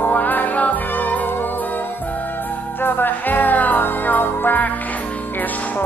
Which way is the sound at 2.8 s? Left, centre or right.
Left.